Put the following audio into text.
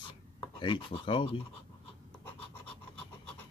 8 for Kobe.